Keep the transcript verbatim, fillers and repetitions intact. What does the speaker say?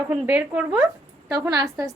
যখন বের করব তখন আস্তে আস্তে।